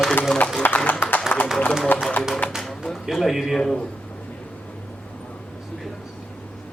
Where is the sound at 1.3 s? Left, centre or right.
Left.